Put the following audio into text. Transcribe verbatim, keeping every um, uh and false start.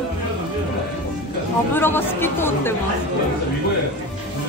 油が透き通ってます。